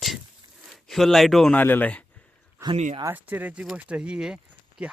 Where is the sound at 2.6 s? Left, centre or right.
Right.